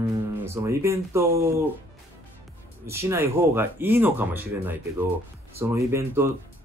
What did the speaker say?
そのイベントをしない方がいいのかもしれないけど、そのイベント